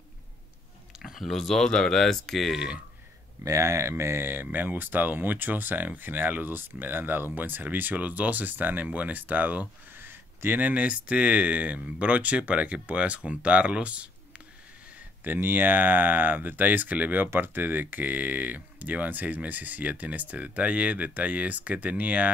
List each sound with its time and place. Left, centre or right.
0.9 s speech: centre
3.4 s speech: right
9.9 s a sound: right
10.6 s speech: right
15.2 s speech: right